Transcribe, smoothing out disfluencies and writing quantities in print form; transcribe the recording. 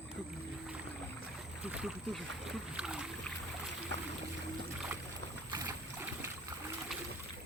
Tuki, tuki, tuki, tuki.